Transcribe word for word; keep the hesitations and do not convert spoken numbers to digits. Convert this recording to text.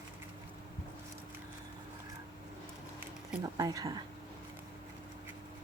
เส้นต่อไปค่ะ